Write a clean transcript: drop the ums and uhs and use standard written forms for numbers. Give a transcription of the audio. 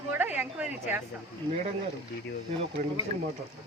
కూడా ఎంక్వైరీ చేస్తాం. మేడం గారు, నేను ఒక 2 నిమిషాలు మాట్లాడతాను.